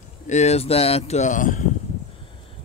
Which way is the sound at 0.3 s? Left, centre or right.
Left.